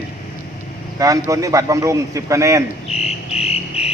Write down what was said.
การปรนนิบัติบำรุง 10 คะแนน